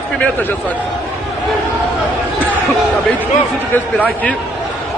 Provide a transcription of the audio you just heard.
Pimenta, Gessoni. Tá bem difícil de respirar aqui.